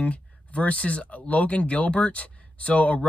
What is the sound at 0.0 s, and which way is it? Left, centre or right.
Speech, left.